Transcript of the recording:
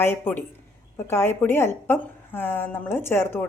കായപ്പൊടി. അപ്പോൾ കായപ്പൊടി അല്പം നമ്മൾ ചേർത്ത്.